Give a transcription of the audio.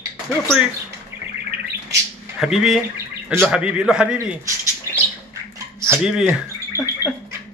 يا لطيف حبيبي، قل له حبيبي، قل له حبيبي حبيبي.